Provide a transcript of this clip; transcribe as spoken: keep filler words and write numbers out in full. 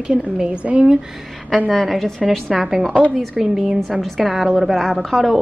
Freaking amazing. And then I just finished snapping all of these green beans. I'm just gonna add a little bit of avocado.